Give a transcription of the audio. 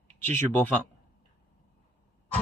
继续播放。